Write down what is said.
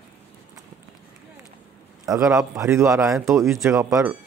अगर आप हरिद्वार आएँ तो इस जगह पर।